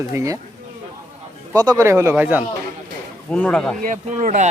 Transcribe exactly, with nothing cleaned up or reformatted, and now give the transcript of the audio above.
ঝিঙে কত করে হলো ভাইজান? পনেরো টাকা। পনেরো টাকা।